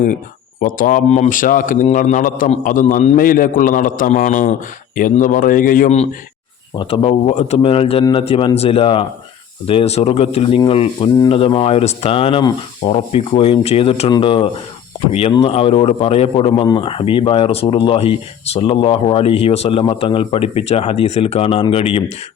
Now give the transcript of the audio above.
വതാബ മംശാക്ക്, നിങ്ങൾ നടത്തം അത് നന്മയിലേക്കുള്ള നടത്തമാണ് എന്ന് പറയുകയും, വതബവ്വഅ്തു മിനൽ ജന്നത്തി മൻസില, അതേ സ്വർഗത്തിൽ നിങ്ങൾ ഉന്നതമായൊരു സ്ഥാനം ഉറപ്പിക്കുകയും ചെയ്തിട്ടുണ്ട് എന്ന് അവരോട് പറയപ്പെടുമെന്ന് ഹബീബായ റസൂലുള്ളാഹി സ്വല്ലല്ലാഹു അലൈഹി വസല്ലമ തങ്ങൾ പഠിപ്പിച്ച ഹദീസിൽ കാണാൻ കഴിയും.